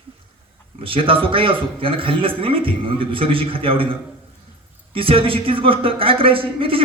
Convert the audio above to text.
मग शेत असो काही असो, त्यानं खाल्ली नसते ना मेथी, म्हणून ते दुसऱ्या दिवशी खाते आवडीनं. तिसऱ्या दिवशी तीच गोष्ट, काय करायची मेथीची.